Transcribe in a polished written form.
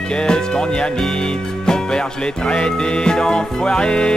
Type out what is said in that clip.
Qu'est-ce qu'on y a mis? Ton père, je l'ai traité d'enfoiré.